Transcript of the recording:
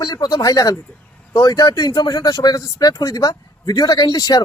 প্রথম হাইলাকান্দিতে। তো এটা একটু ইনফরমেশনটা সবাই কাছে স্প্রেড করে দিবা, ভিডিওটা কাইন্ডলি শেয়ার।